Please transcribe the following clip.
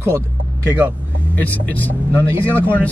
Cold. Okay, go. It's no, easy on the corners.